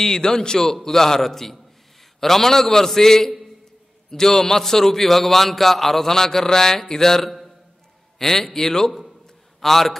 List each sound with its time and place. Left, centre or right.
0.0 s a man's voice: centre